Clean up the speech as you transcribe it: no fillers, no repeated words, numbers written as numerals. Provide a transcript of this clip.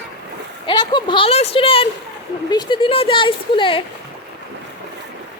এরা খুব ভালো স্টুডেন্ট, বৃষ্টির দিনেও যায় স্কুলে।